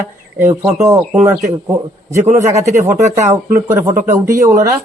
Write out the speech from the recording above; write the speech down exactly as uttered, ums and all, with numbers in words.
Photo কোনো যে কোনো জায়গা থেকে ফটো একটা আপলোড করে ফটোটা উঠিয়ে ওনারা।